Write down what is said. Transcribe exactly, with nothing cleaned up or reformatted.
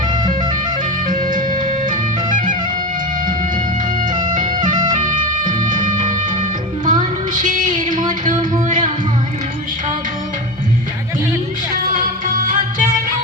মানুষের মতো মোরা মানুষ হব, হিংসা পাপ যেন।